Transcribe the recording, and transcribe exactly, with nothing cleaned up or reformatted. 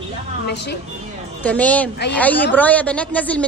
ماشي. تمام. اي أي bra. bra يا بنات نازل من.